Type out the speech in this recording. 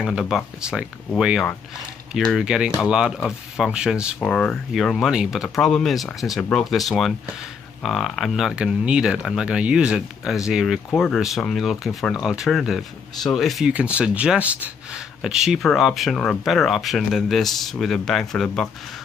On the buck. It's like way on. You're getting a lot of functions for your money, but the problem is, since I broke this one, I'm not gonna need it. I'm not gonna use it as a recorder, so I'm looking for an alternative. So if you can suggest a cheaper option or a better option than this with a bang for the buck,